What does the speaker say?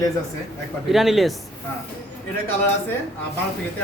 Less আছে এক পাটি। ইরানি লেস। হ্যাঁ, এটা কালার আছে 12 থেকে।